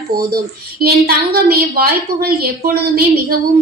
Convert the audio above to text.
போதும். என் தங்கமே, வாய்ப்புகள் எப்பொழுதுமே மிகவும்